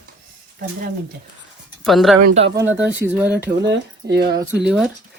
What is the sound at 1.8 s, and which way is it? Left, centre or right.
Speech, centre.